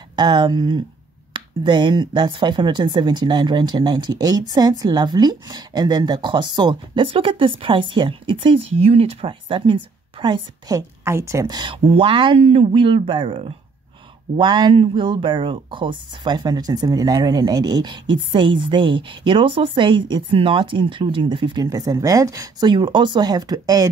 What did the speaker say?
Then that's 579 rand and 98 cents. Lovely. And then the cost. So let's look at this price here. It says unit price. That means price per item. One wheelbarrow. One wheelbarrow costs 579 rand and 98. It says there. It also says it's not including the 15% VAT. So you will also have to add